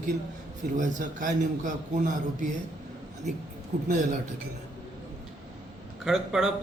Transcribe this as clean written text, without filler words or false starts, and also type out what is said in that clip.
देखील फिरवायचा. काय नेमका कोण आरोपी आहे आणि कुठनं याला अटक केलं? खडकपाडा.